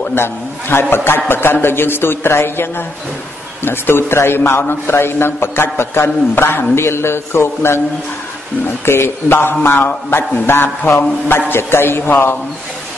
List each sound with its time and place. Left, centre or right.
0.1 s a man's voice: left
8.8 s a man's voice: left